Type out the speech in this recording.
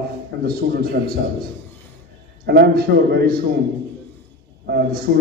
And the students themselves. And I'm sure very soon the students.